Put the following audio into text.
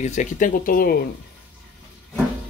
Fíjense, aquí tengo todo.